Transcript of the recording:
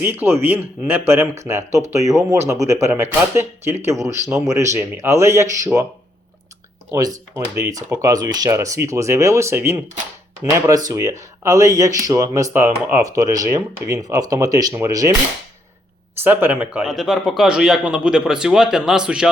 Світло він не перемкне, тобто його можна буде перемикати тільки в ручному режимі. Але якщо, ось дивіться, показую ще раз, світло з'явилося, він не працює. Але якщо ми ставимо авторежим, він в автоматичному режимі все перемикає. А тепер покажу, як воно буде працювати на сучасному.